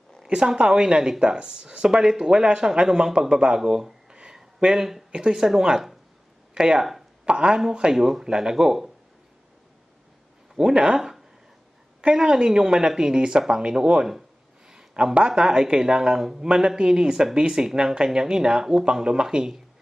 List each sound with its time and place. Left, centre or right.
0.3 s speech: right
7.2 s speech: right
7.9 s speech: centre
10.5 s speech: centre
12.0 s speech: centre
15.1 s speech: right